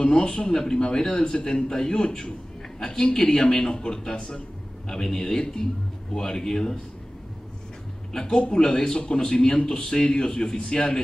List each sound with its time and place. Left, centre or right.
0.0 s speech: left
0.5 s a man's voice: centre
8.1 s a man's voice: centre